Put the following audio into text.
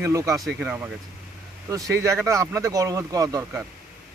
লোক আসে এখানে আমার কাছে। তো সেই জায়গাটা আপনাদের গর্ববোধ করা দরকার।